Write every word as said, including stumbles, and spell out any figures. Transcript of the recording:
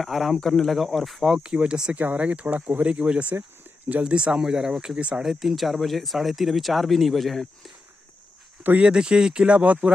आराम करने लगा और फॉग की वजह से क्या हो रहा है कि थोड़ा कोहरे की वजह से जल्दी शाम हो जा रहा है, क्योंकि साढ़े तीन चार बजे, साढ़े तीन अभी चार भी नहीं बजे हैं। तो ये देखिए ये किला बहुत पुराना।